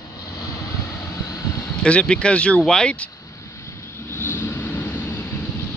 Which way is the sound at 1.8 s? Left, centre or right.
Centre.